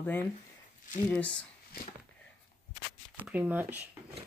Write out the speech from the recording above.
Then you just pretty much.